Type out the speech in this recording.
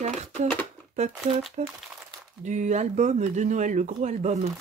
Carte pop-up du album de Noël, le gros album.